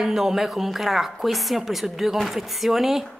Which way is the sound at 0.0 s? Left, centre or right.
Centre.